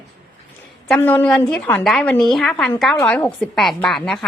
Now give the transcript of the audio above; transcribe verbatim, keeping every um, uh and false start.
จำนวนเงินที่ถอนได้วันนี้ ห้าพันเก้าร้อยหกสิบแปด บาทนะคะ